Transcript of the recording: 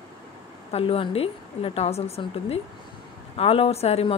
పళ్ళు అండి, ఇలా టాజల్స్ ఉంటుంది. All over sari.